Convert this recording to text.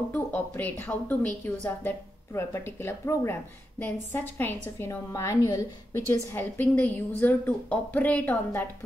To operate, how to make use of that particular program. Then such kinds of manual which is helping the user to operate on that.